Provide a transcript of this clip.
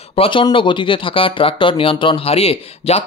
প্রচণ্ড গতিতে থাকা ট্রাক্টর নিয়ন্ত্রণ হারিয়ে।